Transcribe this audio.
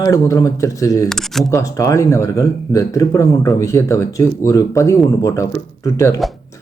முதலமைச்சர் திரு மு.க. ஸ்டாலின் அவர்கள் இந்த திருப்பரங்குன்றம் விஷயத்தை வச்சு ஒரு பதிவு ஒன்று போட்டாப்புல ட்விட்டரில்.